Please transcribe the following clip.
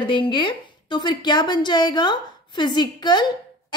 देंगे तो फिर क्या बन जाएगा? फिजिकल।